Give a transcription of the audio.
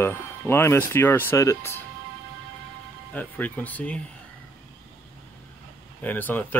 LimeSDR set it at frequency, and it's on the